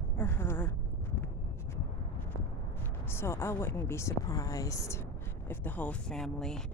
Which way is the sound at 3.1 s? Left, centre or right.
Centre.